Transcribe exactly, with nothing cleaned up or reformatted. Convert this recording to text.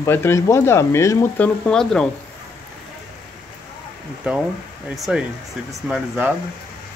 Vai transbordar, mesmo estando com ladrão. Então, é isso aí. Serviço finalizado.